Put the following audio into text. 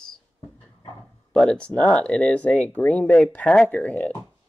But it's not. It is a Green Bay Packer hit.